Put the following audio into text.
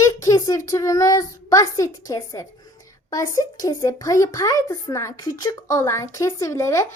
İlk kesir türümüz basit kesir. Basit kesir payı paydasından küçük olan kesirlere.